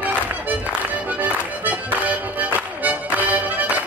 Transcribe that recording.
(no speech)